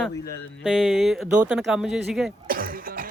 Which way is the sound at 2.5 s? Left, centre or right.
Right.